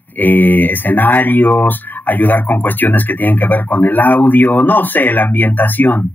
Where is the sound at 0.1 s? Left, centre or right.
Left.